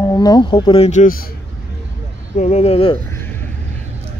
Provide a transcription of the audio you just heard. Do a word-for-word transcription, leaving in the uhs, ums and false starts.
I don't know. Hope it ain't just, look, look, look, look.